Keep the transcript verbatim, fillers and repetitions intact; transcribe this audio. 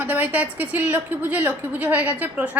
আমাদের বাড়িতে আজকে ছিল লক্ষ্মী পুজো, লক্ষ্মী পুজো হয়ে গেছে, প্রসাদ।